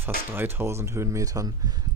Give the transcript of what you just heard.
Fast 3000 Höhenmetern.